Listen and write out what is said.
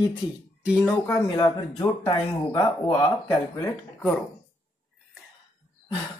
T3, तीनों का मिलाकर जो टाइम होगा वो आप कैलकुलेट करो।